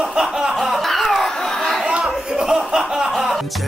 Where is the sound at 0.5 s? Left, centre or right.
Centre.